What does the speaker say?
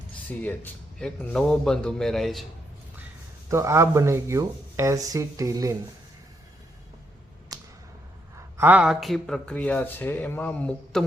CH, એક નવો બંધ ઉમેરાય છે. તો આ બની ગયું એસિટિલિન. આ આખી પ્રક્રિયા છે એમાં મુક્ત.